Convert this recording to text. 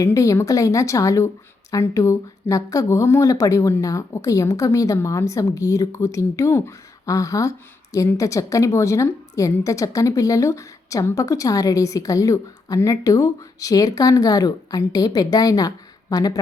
రెండు ఎముకలైనా చాలు అంటూ నక్క గుహమూల పడి ఉన్న ఒక ఎముక మీద మాంసం గీరుకు తింటూ, ఆహా, ఎంత చక్కని భోజనం, ఎంత చక్కని పిల్లలు, చంపకు చారడేసి కళ్ళు అన్నట్టు షేర్ఖాన్ గారు అంటే పెద్దాయన మన.